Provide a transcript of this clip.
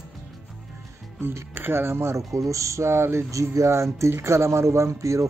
Il calamaro colossale, gigante, il calamaro vampiro.